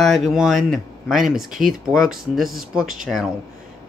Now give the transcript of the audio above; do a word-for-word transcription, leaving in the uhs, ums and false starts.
Hi everyone, my name is Keith Brooks and this is Brooks Channel.